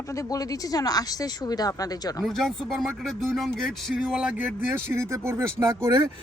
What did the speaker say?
আপনাদের বলে দিচ্ছি যেন আসতে সুবিধা আপনাদের জন্য। নূরজাহান সুপার মার্কেটের 2 নং গেট, সিঁড়িওয়ালা গেট দিয়ে সিঁড়িতে প্রবেশ না করে।